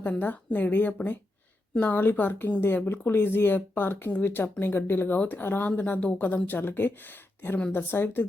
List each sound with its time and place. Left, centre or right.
0.2 s speech: left